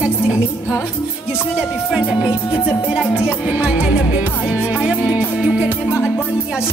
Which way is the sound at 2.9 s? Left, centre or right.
Centre.